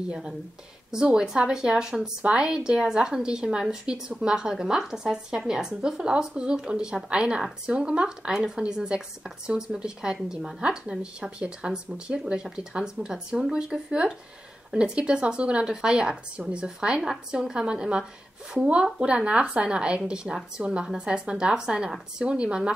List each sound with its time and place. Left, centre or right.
0.9 s a woman's voice: centre